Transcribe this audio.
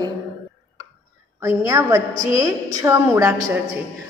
અહીંયા વચ્ચે 6 મૂળાક્ષર છે.